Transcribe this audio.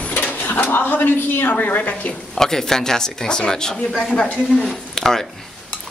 I'll have a new key and I'll bring it right back to you. Okay, fantastic. Thanks so much. I'll be back in about 2 or 3 minutes. All right.